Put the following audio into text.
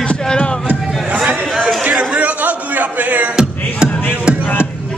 Shut up. It's getting real ugly up in here.